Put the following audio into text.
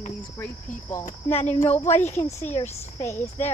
These great people. Not if nobody can see your face. There.